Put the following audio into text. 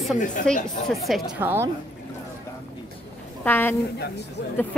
Some seats to sit on. Then the